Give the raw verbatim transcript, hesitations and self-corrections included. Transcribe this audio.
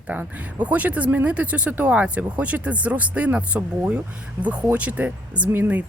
Ви хочете змінити цю ситуацію, ви хочете зрости над собою, ви хочете змінити.